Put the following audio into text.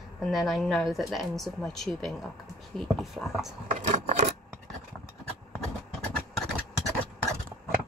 And then I know that the ends of my tubing are completely flat.